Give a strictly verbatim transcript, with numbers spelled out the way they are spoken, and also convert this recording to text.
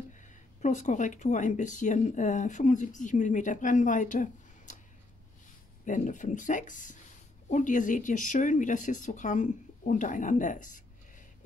Plus Korrektur ein bisschen, äh, fünfundsiebzig Millimeter Brennweite, Blende fünf Komma sechs. Und ihr seht hier schön, wie das Histogramm untereinander ist.